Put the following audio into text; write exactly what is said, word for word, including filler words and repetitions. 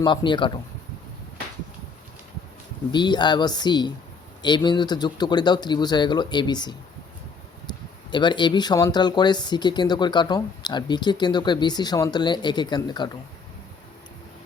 মাপ নিয়ে কাটো। বি আর সি এই বিন্দুতে যুক্ত করে দাও, ত্রিভুজ হয়ে গেল এবিসি। এবার এবি সমান্তরাল করে সিকে কেন্দ্র করে কাটো, আর বিকে কেন্দ্র করে বিসি সমান্তরাল একে কাটো।